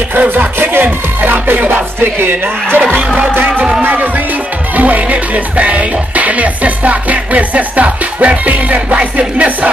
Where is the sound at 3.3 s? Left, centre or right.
Right.